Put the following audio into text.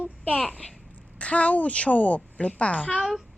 แกะ เข้าโฉบหรือเปล่า เข้า